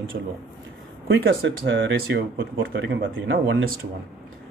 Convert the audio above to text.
சொல்லுவோம். Quick asset ratio பொறுத்த வரைக்கும் பார்த்தீங்கன்னா 1:1.